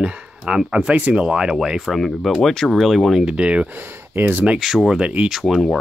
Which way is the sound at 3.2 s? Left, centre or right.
Right.